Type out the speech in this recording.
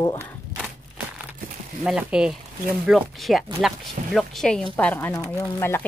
Malaki. Yung block siya, yung parang ano, yung malaki.